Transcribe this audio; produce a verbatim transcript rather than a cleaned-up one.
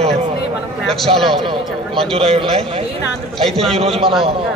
రిక్షాలు మంజూరై ఉన్నాయి. అయితే ఈరోజు మనం.